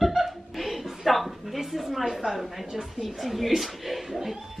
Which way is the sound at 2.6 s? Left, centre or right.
Centre.